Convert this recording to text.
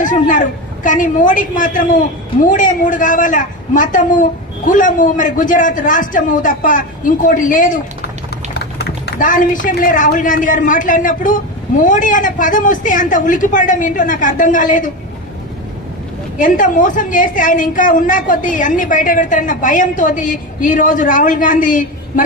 ఉంటున్నారు. కానీ మోడీకి మాత్రము మూడే మూడు కావాలా, మతము, కులము, మరి గుజరాత్ రాష్ట్రము తప్ప ఇంకోటి లేదు. దాని విషయంలో రాహుల్ గాంధీ గారు మాట్లాడినప్పుడు మోడీ అనే పదం వస్తే అంత ఉలికిపడడం ఏంటో నాకు అర్థం కాలేదు. ఎంత మోసం చేస్తే ఆయన ఇంకా ఉన్నా కొద్దీ అన్ని బయట పెడతారన్న భయంతో ఈ రోజు రాహుల్ గాంధీ మరి.